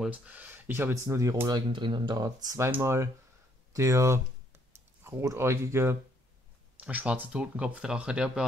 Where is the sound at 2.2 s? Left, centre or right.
Right.